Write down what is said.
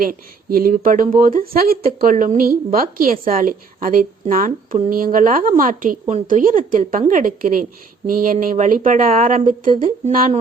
இழிவுபடும் போது சகித்துக் கொள்ளும் நீ பாக்கியசாலி. அதை நான் புண்ணியங்களாக மாற்றி உன் துயரத்தில் பங்கெடுக்கிறேன். நீ என்னை வழிபட ஆரம்பித்தது நான்.